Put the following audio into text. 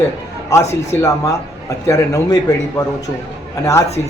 આ સિલસિલામાં અત્યારે નવમી પેઢી પર હું છું અને આ.